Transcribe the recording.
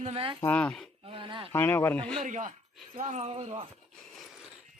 ஆ, அங்கனே உட்காருங்க.